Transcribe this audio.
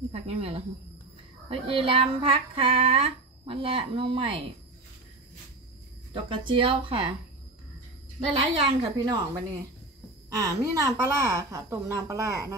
ผักยังไงล่ะ ผักอีลำ ผักขา มะระ หน่อไม้ ดอกกระเจียวค่ะ ได้หลายอย่างค่ะพี่น้อง บัดนี้ มีน้ำปลาร้าค่ะ ต้มน้ำปลาร้า